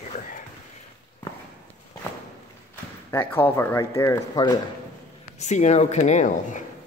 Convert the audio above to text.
That culvert right there is part of the C&O Canal.